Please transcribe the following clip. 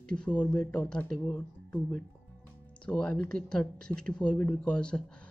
64-bit or 32-bit. So I will click 64-bit because